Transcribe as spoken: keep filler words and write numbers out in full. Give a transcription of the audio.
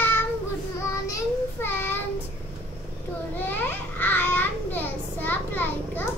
Good morning, friends. Today I am dressed up like a